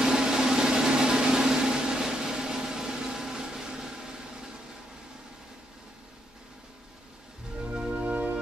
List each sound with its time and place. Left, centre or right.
0.0 s vehicle: centre
7.9 s music: right